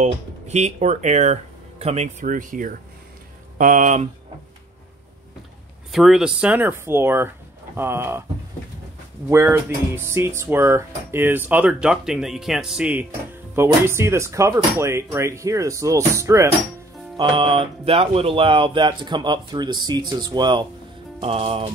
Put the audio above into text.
Heat or air coming through here. Through the center floor, where the seats were, is other ducting that you can't see. But where you see this cover plate right here, this little strip, that would allow that to come up through the seats as well.